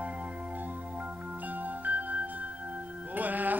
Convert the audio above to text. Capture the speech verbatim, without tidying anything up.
Where